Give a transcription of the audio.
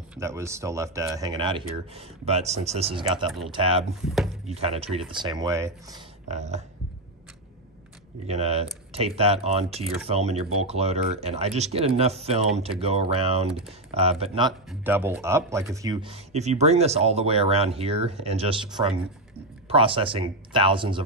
That was still left hanging out of here. But since this has got that little tab, you kind of treat it the same way. You're gonna tape that onto your film and your bulkloader, and I just get enough film to go around, but not double up. Like if you bring this all the way around here and just from processing thousands of